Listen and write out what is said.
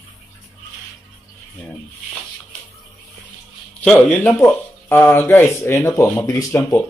Ayan. So, yun lang po. Guys, ayan na po. Mabilis lang po.